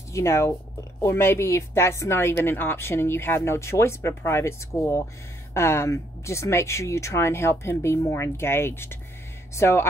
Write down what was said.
You know, or maybe if that's not even an option and you have no choice but a private school, just make sure you try and help him be more engaged. So.